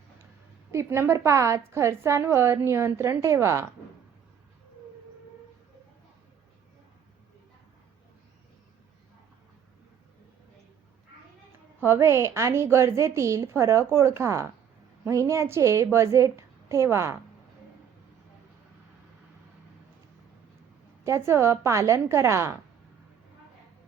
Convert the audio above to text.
Tip number 5, खर्चांवर नियंत्रण ठेवा. हवे आणि गरजेतील फरक ओळखा. महिन्याचे बजेट ठेवा. त्याचं पालन करा.